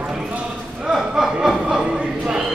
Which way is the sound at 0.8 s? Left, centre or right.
Centre.